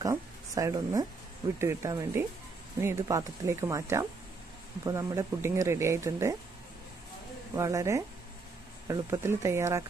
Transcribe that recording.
സൈഡൊന്ന് വിട്ട് കിട്ടാൻ വേണ്ടി. ഇനി ഇത് പാത്രത്തിലേക്ക് മാറ്റാം. അപ്പോൾ നമ്മുടെ പുഡിങ് റെഡി ആയിട്ടുണ്ട്. വളരെ എളുപ്പത്തിൽ തയ്യാറാക്കാൻ.